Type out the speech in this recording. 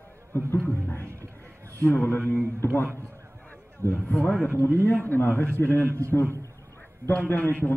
Sur la ligne droite de la forêt, va-t-on dire. On a respiré un petit peu dans le dernier tournant.